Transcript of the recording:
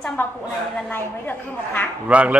Chăm bà cụ này thì lần này mới được hơn một tháng. Vâng.